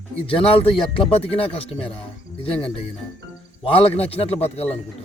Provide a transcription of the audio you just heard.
ఈ జనాలతో ఎట్లా బతికినా కష్టమేరా నిజంగా. అంటే ఈయన వాళ్ళకి నచ్చినట్లు బతకాలనుకుంటారు.